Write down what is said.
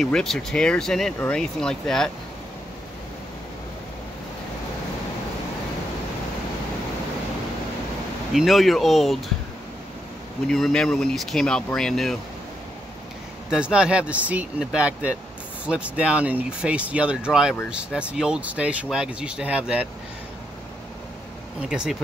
Rips or tears in it or anything like that. You know you're old when you remember when these came out brand new. Does not have the seat in the back that flips down and you face the other drivers. That's the old station wagons used to have that. I guess they put